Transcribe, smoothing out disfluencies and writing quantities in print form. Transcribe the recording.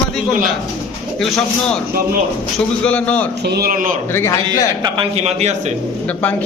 মাদি কোনটা? এগুলো সব নর। সব নর। সবুজ গলা নর। সবুজ গলা নর। এটা কি high flat? একটা পাঙ্কি মাদি আছে। এটা পাঙ্কি।